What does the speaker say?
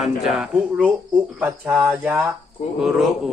ญจะ คุรุอุปัชฌายะ คุรุ